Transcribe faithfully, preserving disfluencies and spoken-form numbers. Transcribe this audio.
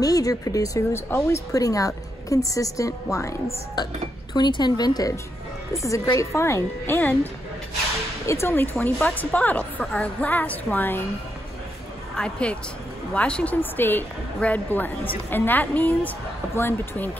Major producer who's always putting out consistent wines. Look, twenty ten vintage. This is a great find, and it's only twenty bucks a bottle. For our last wine, I picked Washington State Red Blends, and that means a blend between